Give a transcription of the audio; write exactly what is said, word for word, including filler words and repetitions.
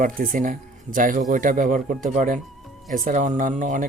পারতেছি না, যাই হোক ওইটা ব্যবহার করতে পারেন। এছাড়া অন্যান্য অনেক।